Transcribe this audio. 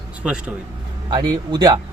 स्पष्ट होईल. आणि उद्या.